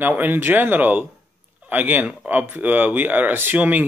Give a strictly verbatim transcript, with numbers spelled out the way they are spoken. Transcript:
Now in general, again, uh, we are assuming.